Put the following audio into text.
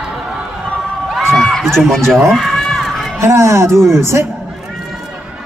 자, 이쪽 먼저. 하나, 둘, 셋.